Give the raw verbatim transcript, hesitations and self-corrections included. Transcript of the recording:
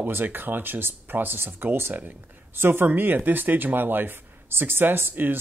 Was a conscious process of goal setting. So for me, at this stage of my life, success is